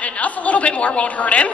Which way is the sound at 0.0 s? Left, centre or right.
Left.